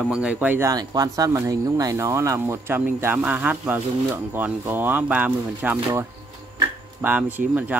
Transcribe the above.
Mọi người quay ra lại quan sát màn hình, lúc này nó là 108 AH và dung lượng còn có 30% thôi, 39%.